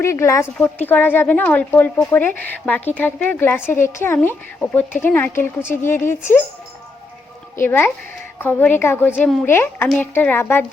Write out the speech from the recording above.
Glass ভর্তি করা যাবে না, অল্প অল্প করে বাকি থাকবে গ্লাসে রেখে আমি ওপর থেকে নারকেল কুচি দিয়ে দিয়েছি। এবার খবরের কাগজে মুড়ে আমি একটা রাবার।